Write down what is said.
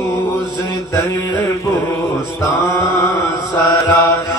दर बोस्तां सरा।